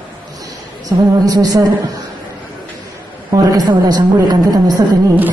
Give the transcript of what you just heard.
Ze, bueno, bakizue zer, horrek ez dagoela esan gure kantetan ez dutenik.